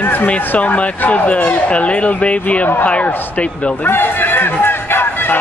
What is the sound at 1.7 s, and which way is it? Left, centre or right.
Speech, left.